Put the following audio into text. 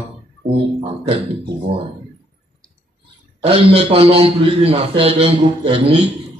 ou en quête de pouvoir. Elle n'est pas non plus une affaire d'un groupe ethnique.